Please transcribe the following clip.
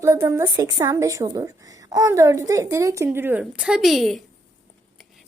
Topladığımda 85 olur. 14'ü de direkt indiriyorum. Tabii.